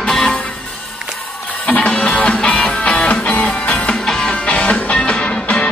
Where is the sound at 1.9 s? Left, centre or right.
Left.